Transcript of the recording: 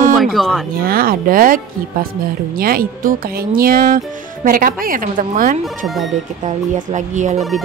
Oh my God. Makanya ada kipas barunya itu kayaknya merek apa ya teman-teman? Coba deh kita lihat lagi ya lebih.